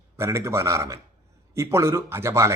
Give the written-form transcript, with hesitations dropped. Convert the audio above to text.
Benedict പതിനാറാമൻ ഇപ്പോൾ ഒരു അജപാലകൻ.